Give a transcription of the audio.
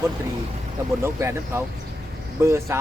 มนตรีตำบลหนองแปนน้ำเขา เบอร์